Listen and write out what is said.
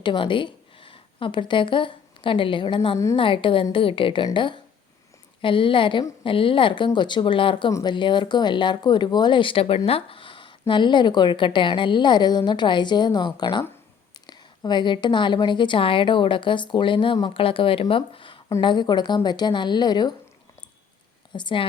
മതി. അപ്പോഴത്തേക്ക് കണ്ടില്ലേ, ഇവിടെ നന്നായിട്ട് വെന്ത് കിട്ടിയിട്ടുണ്ട്. എല്ലാവർക്കും കൊച്ചു പിള്ളേർക്കും വലിയവർക്കും എല്ലാവർക്കും ഒരുപോലെ ഇഷ്ടപ്പെടുന്ന നല്ലൊരു കൊഴുക്കട്ടയാണ്. എല്ലാവരും ഇതൊന്ന് ട്രൈ ചെയ്ത് നോക്കണം. വൈകിട്ട് 4 മണിക്ക് ചായയുടെ കൂടെയൊക്കെ സ്കൂളിൽ നിന്ന് മക്കളൊക്കെ വരുമ്പം ഉണ്ടാക്കി കൊടുക്കാൻ പറ്റിയ നല്ലൊരു സ്നാക്സ്.